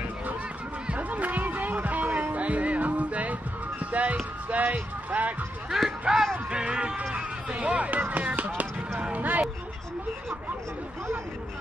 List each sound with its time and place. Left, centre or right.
0.8 s music: right
3.8 s speech: right
5.7 s speech: centre
7.5 s speech: right